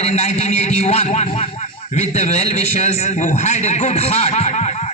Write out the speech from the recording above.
In 1981, with the well-wishers who had a good heart.